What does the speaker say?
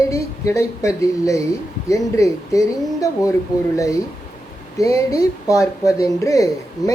கிடைப்பதில்லை என்று தெரிந்த ஒரு பொருளை தேடிப் பார்ப்பதென்று.